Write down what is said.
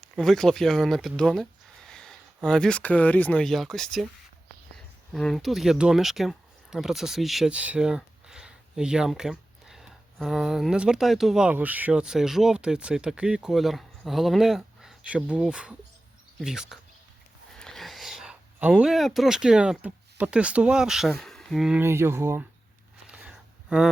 Виклав я його на піддони. Віск різної якості. Тут є домішки, про це свідчать ямки. Не звертайте увагу, що цей жовтий, цей такий колір. Головне, щоб був віск. Але трошки потестувавши його,